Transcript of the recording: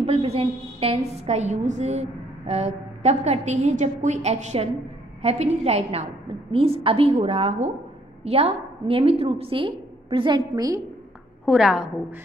Simple present tense का use तब करते हैं जब कोई action happening right now means अभी हो रहा हो या नियमित रूप से प्रेजेंट में हो रहा हो।